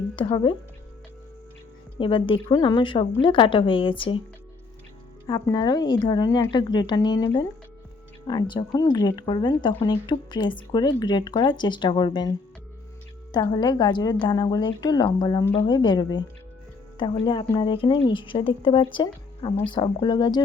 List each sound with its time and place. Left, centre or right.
0.2 s a woman's voice: centre
2.0 s a woman's voice: left
5.2 s speech: centre
13.3 s a woman's voice: centre